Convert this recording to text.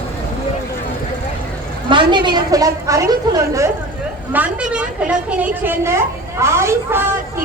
மந்துவில் கிழக்கு அறிவித்தல் ஒன்று. மந்துவில் கிழக்கினைச் சேர்ந்த ஆயிஷா.